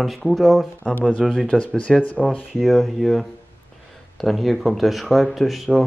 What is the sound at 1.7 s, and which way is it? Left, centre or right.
Speech, centre.